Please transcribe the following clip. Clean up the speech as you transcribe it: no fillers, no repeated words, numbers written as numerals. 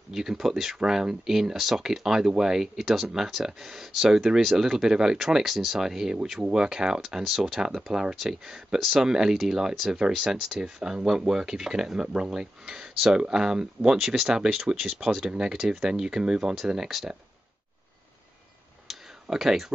You can put this round in a socket either way, it doesn't matter. So there is a little bit of electronics inside here which will work out and sort out the polarity. But some LED lights are very sensitive and won't work if you connect them up wrongly. So once you've established which is positive and negative, then you can move on to the next step. Okay,